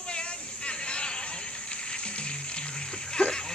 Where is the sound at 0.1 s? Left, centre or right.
Left.